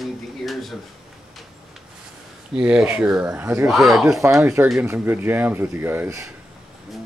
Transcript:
Need the ears of. Yeah, sure. I was gonna say, I just finally started getting some good jams with you guys.